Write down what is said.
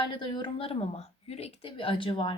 Da yorumlarım ama yürekte bir acı var.